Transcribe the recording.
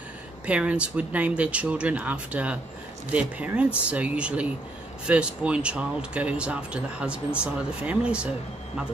Parents would name their children after their parents, so usually firstborn child goes after the husband's side of the family, so mother.